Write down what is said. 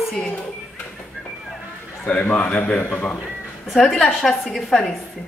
Stare male, vabbè, papà. Se io ti lasciassi, che faresti?